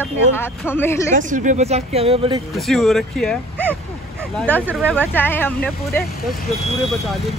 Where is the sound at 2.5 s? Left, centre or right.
Centre.